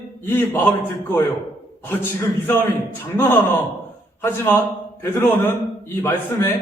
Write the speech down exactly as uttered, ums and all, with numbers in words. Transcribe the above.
이 마음이 들 거예요. 아, 지금 이 사람이 장난하나. 하지만 베드로는 이 말씀에